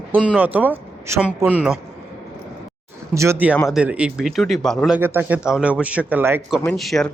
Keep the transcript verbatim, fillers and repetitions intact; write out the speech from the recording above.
পূর্ণ অথবা সম্পূর্ণ। যদি আমাদের এই ভিডিওটি ভালো লাগে থাকে, তাহলে অবশ্যই একটা like, comment, share.